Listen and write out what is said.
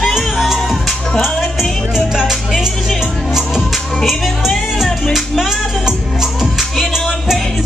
All I think about is you. Even when I'm with my boo, you know I'm crazy.